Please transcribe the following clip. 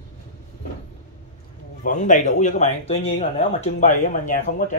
Vẫn đầy đủ cho các bạn. Tuy nhiên là nếu mà trưng bày mà nhà không có trẻ.